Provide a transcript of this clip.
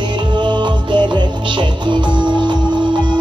లోకరక్షకుడు.